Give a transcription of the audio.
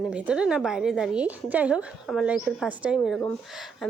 ভেতরে না বাইরে দাঁড়িয়েই। যাই হোক, আমার লাইফের ফার্স্ট টাইম এরকম।